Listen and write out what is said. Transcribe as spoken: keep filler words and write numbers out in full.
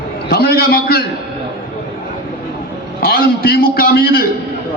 தமிழக மக்கள் ஆளும் திமுக மீது.